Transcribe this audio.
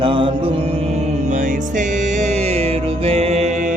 நான் உம்மை சேருவேன்.